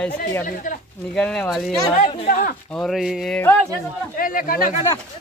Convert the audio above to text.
इसकी अभी निकलने वाली है बात। और ये।